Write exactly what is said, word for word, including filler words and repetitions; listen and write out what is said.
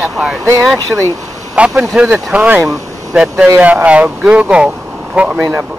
That part. They actually, up until the time that they uh, uh, Google, I mean, uh,